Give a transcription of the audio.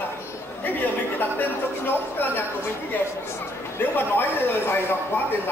Thế bây giờ mình phải đặt tên cho cái nhóm ca nhạc của mình cái gì? Nếu mà nói dài dòng quá thì.